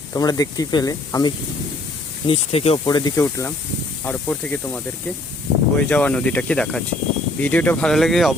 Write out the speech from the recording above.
তোমরা দেখতেই পেলে আমি নিচ থেকে ওপরের দিকে উঠলাম আর ওপর থেকে তোমাদেরকে বয়ে যাওয়া নদীটাকে দেখাচ্ছি। ভিডিওটা ভালো লাগে।